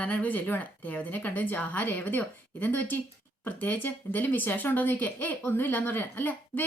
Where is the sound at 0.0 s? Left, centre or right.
Left.